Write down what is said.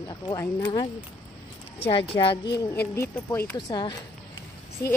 Ako ay nag-jogging. And dito po ito sa